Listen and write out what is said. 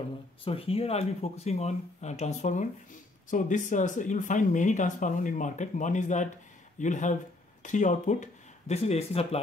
So here I'll be focusing on transformer. So this so you'll find many transformer in market. One is that you'll have three output. This is AC supply.